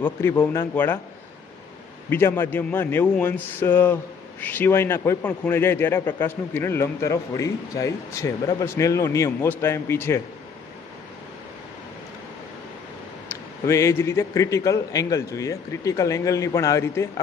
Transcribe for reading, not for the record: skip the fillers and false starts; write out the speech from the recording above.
વક્રી ભવનાંકવાળા બીજા માધ્યમમાં 90 અંશ સિવાયના કોઈપણ ખૂણે જાય ત્યારે પ્રકાશનું કિરણ લંબ તરફ વળી જાય છે, બરાબર. સ્નેલનો નિયમ મોસ્ટ આઈએમપી છે. હવે એ જ રીતે ક્રિટિકલ એંગલ જોઈએ. ક્રિટિકલ એંગલની પણ આ રીતે.